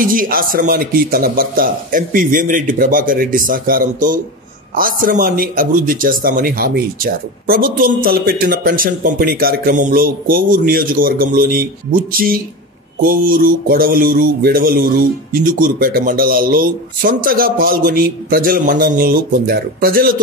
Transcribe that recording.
గాంధీజీ ఆశ్రమానికి తన భర్త ఎంపీ వేమిరెడ్డి ప్రభాకర్ రెడ్డి సహకారంతో ఆశ్రమాన్ని అభివృద్ధి చేస్తామని హామీ ఇచ్చారు. ప్రభుత్వం తలపెట్టిన పెన్షన్ పంపిణీ కార్యక్రమంలో కోవూరు నియోజకవర్గంలోని బుచ్చి, కోవూరు, కొడవలూరు, విడవలూరు, ఇందుకూరుపేట మండలాల్లో సొంతగా పాల్గొని ప్రజల మన్ననలు పొందారు. ప్రజలతో